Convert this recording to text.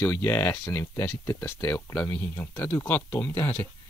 On jäässä, nimittäin sitten tästä ei ole kyllä mihinkään. Mutta täytyy katsoa, mitähän se.